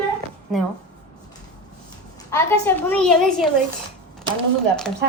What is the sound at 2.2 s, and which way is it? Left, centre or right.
Speech, centre.